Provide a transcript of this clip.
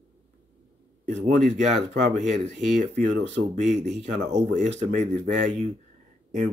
It's one of these guys that probably had his head filled up so big that he kind of overestimated his value. And